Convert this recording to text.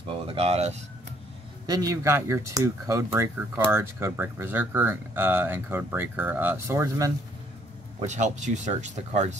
Bow of the Goddess. Then you've got your two Codebreaker cards, Codebreaker Berserker and Codebreaker Swordsman, which helps you search the cards.